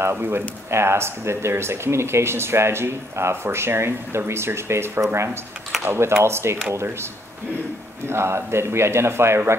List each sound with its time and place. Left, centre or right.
0.0 s speech: right
8.1 s speech: right